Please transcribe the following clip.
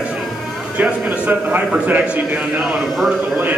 Jeff's going to set the hypertaxi down now on a vertical land.